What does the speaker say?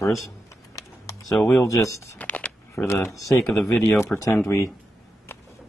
So we'll just, for the sake of the video, pretend we